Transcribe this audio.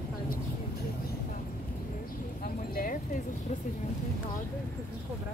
A mulher fez o procedimento errado e quis cobrar.